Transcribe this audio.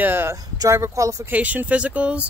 Driver qualification physicals.